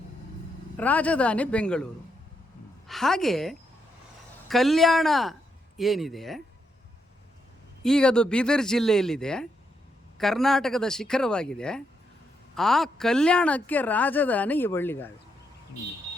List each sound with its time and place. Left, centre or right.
0.8 s speech: centre
7.9 s speech: centre